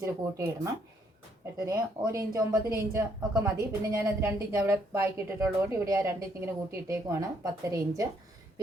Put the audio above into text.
ഇച്ചിരി കൂട്ടിയിടണം. 8.5, 1 inch 9.5 inch ഒക്കെ മതി. പിന്നെ ഞാനത് 2 ഇഞ്ച് അവിടെ ബാക്കി ഇട്ടിട്ടുള്ളതുകൊണ്ട് ഇവിടെ ആ 2 ഇഞ്ച് ഇങ്ങനെ കൂട്ടിയിട്ടേക്കുവാണ്. 10.5 ഇഞ്ച്.